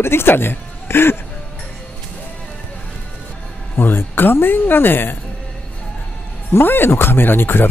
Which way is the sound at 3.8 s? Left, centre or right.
Left.